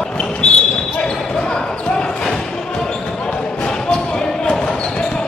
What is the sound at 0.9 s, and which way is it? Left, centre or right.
Basketball bounce, centre.